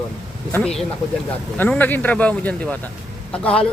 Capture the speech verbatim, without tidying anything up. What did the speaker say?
S P N ako dyan dati. Anong naging trabaho mo dyan, Diwata? Tagahalo.